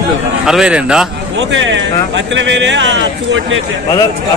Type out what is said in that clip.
62?